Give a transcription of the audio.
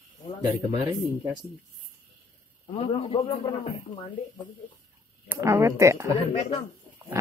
Dari kemarin ini kasih. Gua belum pernah mandi. Awet ya. Vietnam.